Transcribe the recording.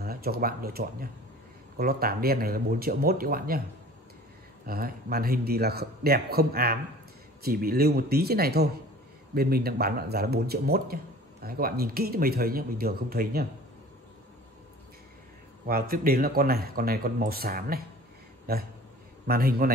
Đấy, cho các bạn lựa chọn nhé. Con lót 8 đen này là 4 triệu 1 các bạn nhé. Đấy, màn hình thì là đẹp không ám, chỉ bị lưu một tí trên này thôi. Bên mình đang bán bạn giá là 4 triệu 1 nhé. Đấy, các bạn nhìn kỹ thì mới thấy nhé, bình thường không thấy nhá. Và tiếp đến là con này con màu xám này. Đây, màn hình con này.